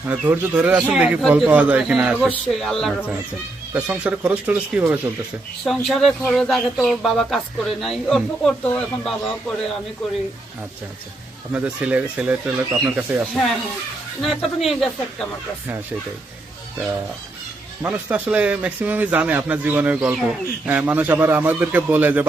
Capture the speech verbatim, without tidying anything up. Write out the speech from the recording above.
মানে ধৈর্য ধরে আছেন, দেখি ফল হ্যাঁ, ধৈর্য ধরবো, পাওয়া যায় কিনা হ্যাঁ, আর কি। অবশ্যই, আল্লাহর আচ্ছা আচ্ছা, তা সংসারে খরচ টরচ কিভাবে চলতেছে? সংসারে খরচ আগে তো বাবা কাজ করে নাই, অল্প করতো, এখন বাবাও করে, আমি করি। আচ্ছা আচ্ছা, আপনাদের ছেলে ছেলে টেলে তো আপনার কাছেই আছে? হ্যাঁ হ্যাঁ, না একটা তো নিয়ে গেছে একটা আমার কাছে। হ্যাঁ সেটাই। তা মানুষ তো আসলে ম্যাক্সিমামই জানে আপনার জীবনের গল্প। হ্যাঁ, মানুষ আবার আমাদেরকে বলে যে।